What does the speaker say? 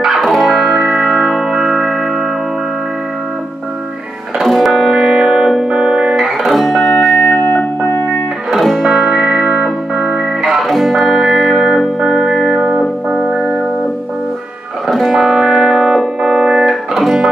(no speech)